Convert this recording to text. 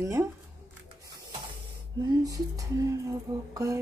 문스톤을 넣어볼까요?